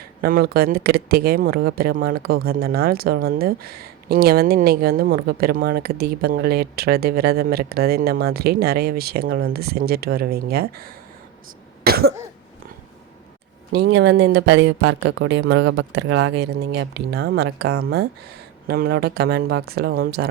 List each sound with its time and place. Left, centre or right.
0.2 s speech: right
11.8 s cough: right
13.7 s speech: right